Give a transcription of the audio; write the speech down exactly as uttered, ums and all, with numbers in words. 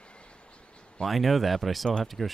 Well, I know that, but I still have to go.